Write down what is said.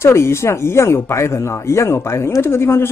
这里一样有白痕啊，一样有白痕，因为这个地方就是。